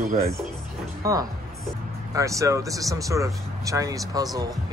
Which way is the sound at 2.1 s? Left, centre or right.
Centre.